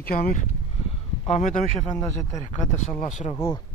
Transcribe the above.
Kamil Ahmet Amiş Efendi Hazretleri Kaddesallahu sırruhu.